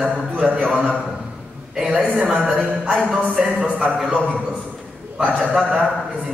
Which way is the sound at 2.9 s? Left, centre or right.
Centre.